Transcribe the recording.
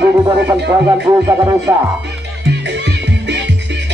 Dari Pendangan Pusaka Desa.